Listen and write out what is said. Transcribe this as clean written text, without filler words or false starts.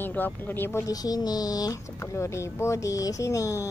20.000 di sini, 10.000 di sini.